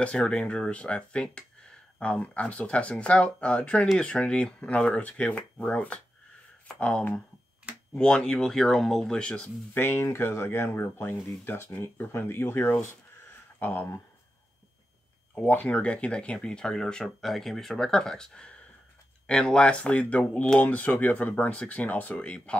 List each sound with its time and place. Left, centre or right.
0.2 s speech: centre
9.8 s speech: left
15.5 s speech: centre